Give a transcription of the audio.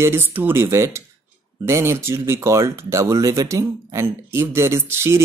There is two rivet, then it will be called double riveting, and if there is three